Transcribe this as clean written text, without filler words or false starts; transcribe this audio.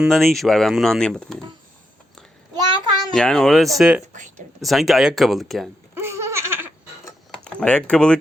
Ne işi var, ben bunu anlayamadım yani. Yer kalmadı. Yani orası sanki ayakkabılık yani. Ayakkabılık.